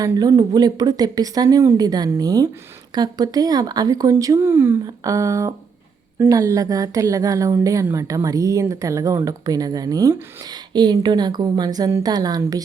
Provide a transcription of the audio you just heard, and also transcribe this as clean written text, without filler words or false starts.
దాంట్లో నువ్వులు ఎప్పుడు తెప్పిస్తానే ఉండేదాన్ని. కాకపోతే అవి కొంచెం నల్లగా తెల్లగా అలా ఉండే అనమాట. మరీ అంత తెల్లగా ఉండకపోయినా కానీ ఏంటో నాకు మనసంతా అలా.